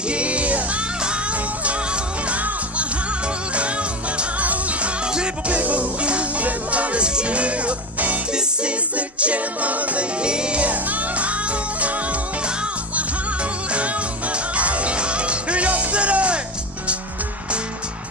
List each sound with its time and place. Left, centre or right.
0.1 s music: right
2.2 s music: right
8.3 s music: right
8.9 s music: right
10.2 s music: right
13.7 s music: right